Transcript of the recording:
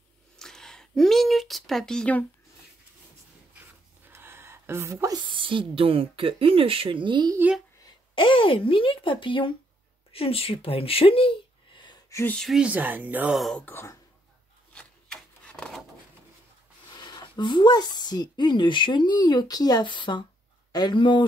Minute Papillon. Voici donc une chenille. Eh, Minute Papillon, je ne suis pas une chenille, je suis un ogre. Voici une chenille qui a faim. Elle mange.